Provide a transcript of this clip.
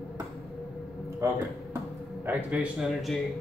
Okay, activation energy.